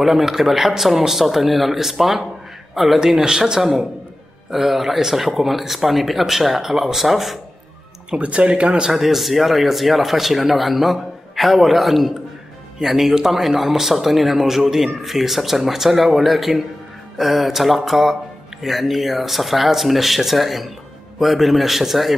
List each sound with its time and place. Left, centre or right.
0.0 s a man's voice: centre
3.3 s speech: centre
8.1 s speech: right
8.9 s speech: centre